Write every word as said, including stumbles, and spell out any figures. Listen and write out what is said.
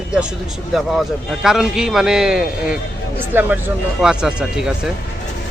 সুযোগ সুবিধা পাওয়া যাবে। কারণ কি মানে এ, ইসলামের জন্য। ও আচ্ছা আচ্ছা, ঠিক আছে।